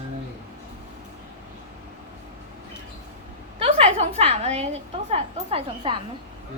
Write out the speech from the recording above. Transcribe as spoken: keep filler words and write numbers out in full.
ต้องใส่สองสามอะไร ต้องใส่ต้องใส่สองสามไหม